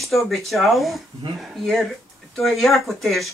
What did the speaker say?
Što obećavu, jer to je jako teško.